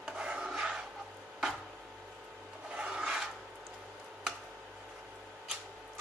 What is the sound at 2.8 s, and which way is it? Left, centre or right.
Rub, centre.